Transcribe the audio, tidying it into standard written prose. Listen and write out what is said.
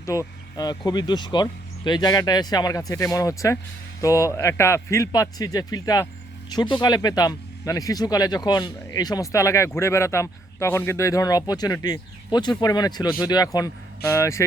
খুবই দুষ্কর। তো এই জায়গাটা এসে আমার কাছে এটাই মনে হচ্ছে, তো একটা ফিল পাচ্ছি যে ফিলটা ছোটোকালে পেতাম, মানে শিশুকালে যখন এই সমস্ত এলাকায় ঘুরে বেড়াতাম তখন কিন্তু এই ধরনের অপরচুনিটি প্রচুর পরিমাণে ছিল। যদিও এখন সেই